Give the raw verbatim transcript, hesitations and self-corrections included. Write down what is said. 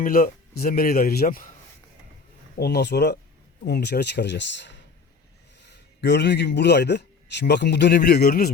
Zembereği de ayıracağım. Ondan sonra onu dışarı çıkaracağız. Gördüğünüz gibi buradaydı. Şimdi bakın bu dönebiliyor, gördünüz mü?